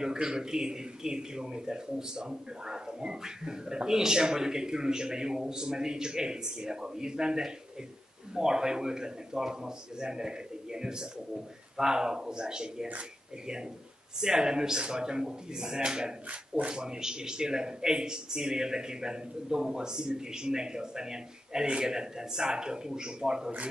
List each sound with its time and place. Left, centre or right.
0.0 s a man's voice: centre
14.2 s a man's voice: centre